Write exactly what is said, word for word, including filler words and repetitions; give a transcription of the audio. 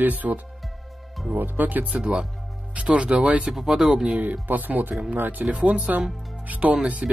Здесь вот, вот, Nokia си два. Что ж, давайте поподробнее посмотрим на телефон сам, что он на себя.